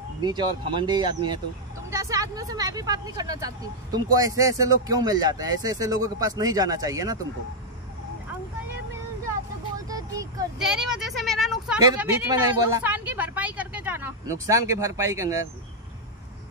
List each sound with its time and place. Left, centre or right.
0.2 s speech: centre
9.8 s a sound: centre
10.6 s speech: centre